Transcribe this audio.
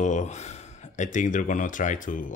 I think they're gonna try to